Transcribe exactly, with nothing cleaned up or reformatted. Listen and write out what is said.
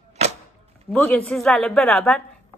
Bugün sizlerle beraber